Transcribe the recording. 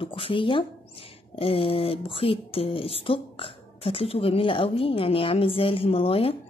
كوفية بخيط ستوك، فتلته جميلة قوي، يعني عامل زي الهيمالايا.